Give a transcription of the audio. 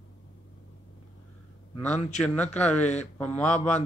نن چې نه کوې په ما باندې.